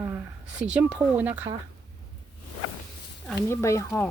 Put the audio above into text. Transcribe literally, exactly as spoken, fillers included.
สีชมพูนะคะ อันนี้ใบหอม